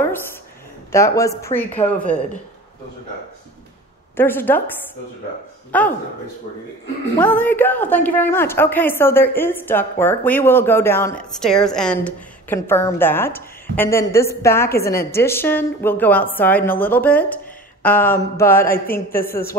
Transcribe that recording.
That was pre-COVID. Those are ducts. There's a ducts? Those are ducts. Oh. That's not baseboard heating. Well, there you go. Thank you very much. Okay, so there is ductwork. We will go downstairs and confirm that. And then this back is an addition. We'll go outside in a little bit. But I think this is